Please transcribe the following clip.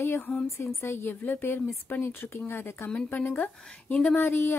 Home சீன்ஸை எவ்வளோ பேர் miss பண்ணிட்டு இருக்கீங்க, அதை கமெண்ட் பண்ணுங்க. இந்த மாதிரி.